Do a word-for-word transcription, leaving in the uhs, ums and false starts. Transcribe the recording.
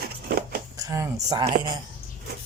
ข้างซ้ายนะ